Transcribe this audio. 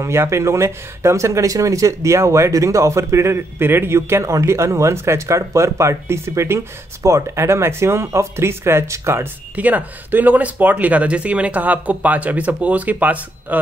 यहाँ पे इन लोगों ने terms and condition में नीचे दिया हुआ है, during the offer period you can only earn 1 scratch card per participating spot at a maximum of 3 scratch cards, ठीक है ना। तो इन लोगों ने स्पॉट लिखा था, जैसे कि मैंने कहा आपको 5, अभी सपोज कि 5